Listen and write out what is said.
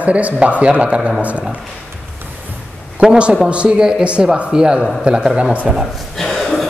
Hacer es vaciar la carga emocional. ¿Cómo se consigue ese vaciado de la carga emocional?